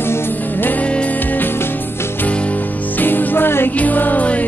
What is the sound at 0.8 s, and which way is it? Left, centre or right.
Music, left.